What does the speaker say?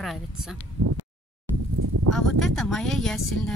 Нравится. А вот это моя ясельная.